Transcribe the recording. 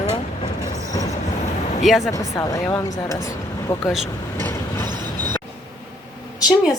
Я записала, я вам зараз покажу. Чим я